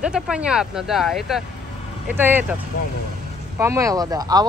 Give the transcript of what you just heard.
Это понятно, да. Это этот. Помело, да. А